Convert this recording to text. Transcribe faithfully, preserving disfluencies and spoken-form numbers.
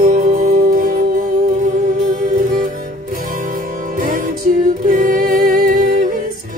And to bear his